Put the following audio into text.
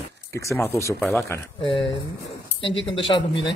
Por que que você matou seu pai lá, cara? É, tem dia que não deixava dormir, né?